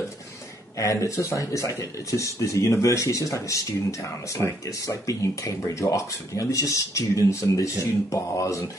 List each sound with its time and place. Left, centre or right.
0.7 s speech: left
4.3 s speech: left
4.6 s speech: left